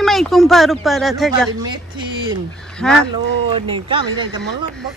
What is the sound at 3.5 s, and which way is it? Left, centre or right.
Speech, centre.